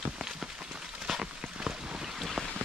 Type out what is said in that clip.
(no speech)